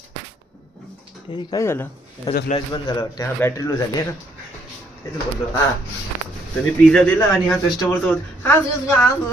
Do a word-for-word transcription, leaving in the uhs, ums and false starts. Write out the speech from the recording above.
हे काय झालं? माझा फ्लॅश बंद झाला वाटतं. हा, बॅटरी लो झाली आहे ना, तेच बोललो. हा, तर मी पिझ्झा दिला आणि हा कस्टमर तो.